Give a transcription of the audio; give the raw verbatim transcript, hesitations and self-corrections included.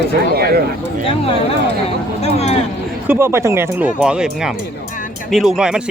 คือบ่ไปทั้งแม่ทั้งลูกพอเอ้ยมันงาม นี่ลูกน้อยมัน